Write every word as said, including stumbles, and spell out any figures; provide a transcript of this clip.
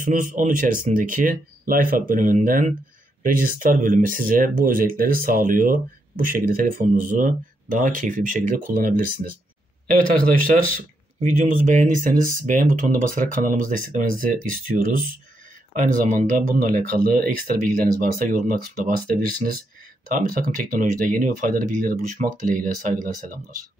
Onun içerisindeki Life Up bölümünden Register bölümü size bu özellikleri sağlıyor. Bu şekilde telefonunuzu daha keyifli bir şekilde kullanabilirsiniz. Evet arkadaşlar, videomuzu beğendiyseniz beğen butonuna basarak kanalımızı desteklemenizi istiyoruz. Aynı zamanda bununla alakalı ekstra bilgileriniz varsa yorumlar kısmında bahsedebilirsiniz. Tamir Takım Teknoloji'de yeni ve faydalı bilgilerle buluşmak dileğiyle saygılar, selamlar.